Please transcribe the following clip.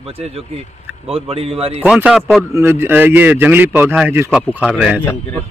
बचे, जो कि बहुत बड़ी बीमारी। कौन सा ये जंगली पौधा है जिसको आप उखाड़ रहे हैं सर?